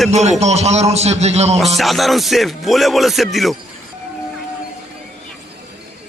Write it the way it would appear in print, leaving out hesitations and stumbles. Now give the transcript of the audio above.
সুন্দর একটা অসাধারণ সেভ দেখলাম আমরা। অসাধারণ সেভ, বলে বলে সেভ দিল।